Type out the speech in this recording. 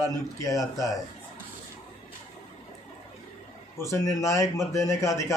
नियुक्त किया जाता है। उसे निर्णायक मत देने का अधिकार।